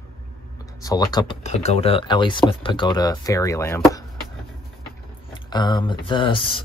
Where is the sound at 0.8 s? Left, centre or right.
Centre.